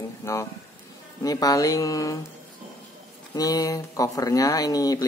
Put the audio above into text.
No, ini paling ini covernya, ini.